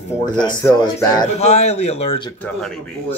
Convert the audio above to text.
Is it still as bad? Highly allergic to honeybees.